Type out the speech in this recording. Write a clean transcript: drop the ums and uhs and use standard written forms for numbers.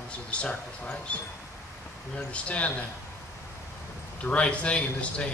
Of the sacrifice. We understand that. But the right thing in this day